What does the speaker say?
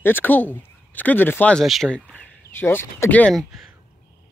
It's cool. It's good that it flies that straight. So again,